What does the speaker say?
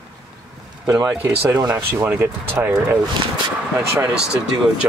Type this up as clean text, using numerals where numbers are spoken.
But in my case, I don't actually want to get the tire out. I'm trying just to do a job.